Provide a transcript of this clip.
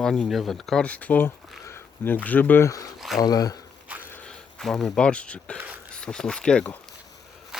Ani nie wędkarstwo, nie grzyby, ale mamy barszczyk z Sosnowskiego.